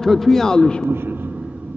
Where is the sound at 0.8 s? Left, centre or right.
Right.